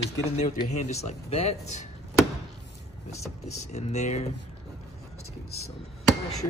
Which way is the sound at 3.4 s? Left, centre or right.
Left.